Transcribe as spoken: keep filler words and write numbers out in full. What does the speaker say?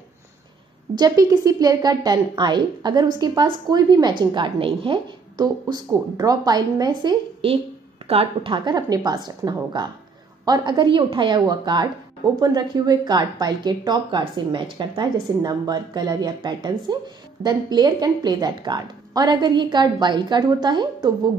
जब भी किसी प्लेयर का टर्न आए, अगर उसके पास कोई भी मैचिंग कार्ड नहीं है तो उसको ड्रॉ पाइल में से एक कार्ड उठाकर अपने पास रखना होगा। और अगर ये उठाया हुआ कार्ड ओपन रखे हुए कार्ड पाइल के टॉप कार्ड से मैच करता है, जैसे नंबर, कलर या पैटर्न से, then player can play that card. और अगर ये card wild card होता है तो वो।